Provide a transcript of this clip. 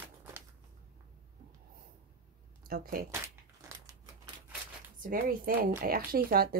Okay. It's very thin. I actually thought